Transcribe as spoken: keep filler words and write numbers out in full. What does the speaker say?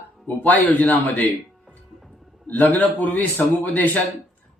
उपाययोजनामध्ये लग्नपूर्वी समुपदेशन.